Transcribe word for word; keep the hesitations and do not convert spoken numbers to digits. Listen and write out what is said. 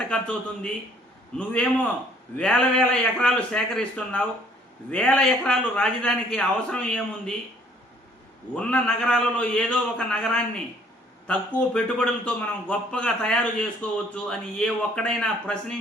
ఖర్చు అవుతుంది? నువ్వేమో వేల వేల ఎకరాలు సేకరిస్తున్నావు. వేల ఎకరాలు రాజధానికి అవసరం ఏముంది? ఉన్న నగరాలలో ఏదో ఒక నగరాన్ని తక్కువ పెట్టుబడులతో మనం గొప్పగా తయారు చేసుకోవచ్చు అని ఏ ఒక్కడైనా ప్రశ్ని.